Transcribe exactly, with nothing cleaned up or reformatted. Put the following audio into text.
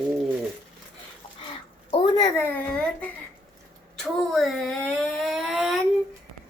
오늘은 좋은.